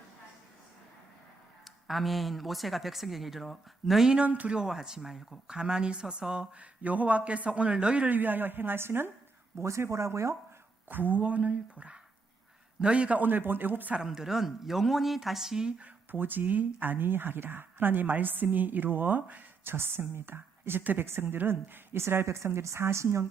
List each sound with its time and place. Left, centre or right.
1.9 s speech: centre
3.9 s speech: centre
4.2 s a man's voice: right
4.5 s speech: centre
5.5 s a woman's voice: centre
6.6 s a man's voice: right
8.0 s a woman's voice: right
10.8 s a man's voice: right
13.1 s speech: right
14.1 s speech: centre
16.1 s speech: right
19.6 s speech: right
20.8 s a woman's voice: right
21.1 s speech: right